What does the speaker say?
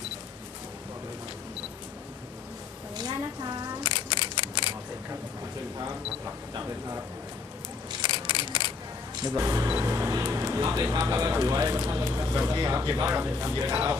ขออนุญาตนะคะ เชิญครับ จับเลยครับ รับเลยครับแล้วก็ถือไว้ หยิบครับหยิบครับ